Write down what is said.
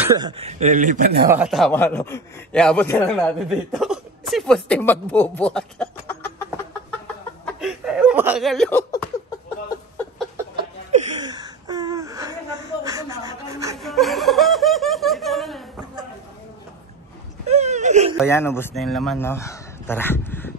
Lilipat na mga tama, no? Iabot na lang natin dito. Si Poste magbubuhat. Ay, umagal, oh. Ayan, ubos na yung laman, no? Tara.